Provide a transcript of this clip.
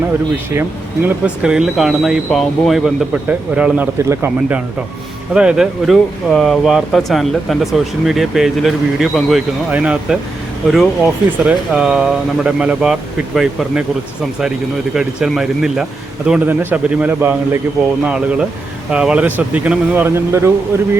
ഒരു വിഷയം നിങ്ങളിപ്പോൾ സ്ക്രീനിൽ കാണുന്ന ഈ പാമ്പുമായി ബന്ധപ്പെട്ട് ഒരാൾ നടത്തിയിട്ടുള്ള കമൻറ്റാണ് കേട്ടോ. അതായത് ഒരു വാർത്താ ചാനൽ തന്റെ സോഷ്യൽ മീഡിയ പേജിലൊരു വീഡിയോ പങ്കുവയ്ക്കുന്നു. അതിനകത്ത് ഒരു ഓഫീസർ നമ്മുടെ മലബാർ പിറ്റ് വൈപ്പറിനെ കുറിച്ച് സംസാരിക്കുന്നു. ഇത് കടിച്ചാൽ മരുന്നില്ല, അതുകൊണ്ട് തന്നെ ശബരിമല ഭാഗങ്ങളിലേക്ക് പോകുന്ന ആളുകൾ വളരെ ശ്രദ്ധിക്കണം എന്ന് പറഞ്ഞിട്ടുള്ളൊരു.